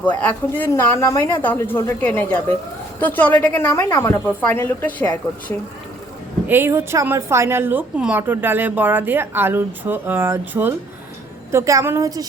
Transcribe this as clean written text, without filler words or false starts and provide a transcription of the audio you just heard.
এখন যদি না নামাই না তাহলে ঝোলটা টেনে যাবে। তো চলো এটাকে নামাই, নামানোর পর ফাইনাল লুকটা শেয়ার করছি। এই হচ্ছে আমার ফাইনাল লুক, মটর ডালের বড়া দিয়ে আলুর ঝোল। তো কেমন হয়েছে?